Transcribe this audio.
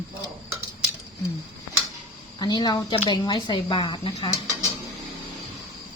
อันนี้เราจะแบ่งไว้ใส่บาตรนะคะ